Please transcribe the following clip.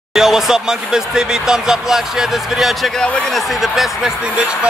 Yo, what's up, MonkeyBiz TV? Thumbs up, like, share this video. Check it out. We're gonna see the best resting bitch face.